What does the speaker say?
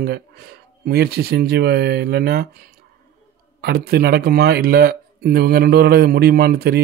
முயற்சி செஞ்சு இல்லைன்னா அடுத்து நடக்குமா இல்லை இந்த இவங்க ரெண்டு பேரோட இது முடியுமான்னு.